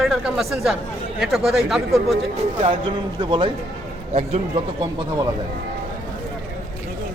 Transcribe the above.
কাম Messenger একটা কথাই দাবি করবো যে আরেকজনের মধ্যে বলাই, একজন যত কম কথা বলা যায়।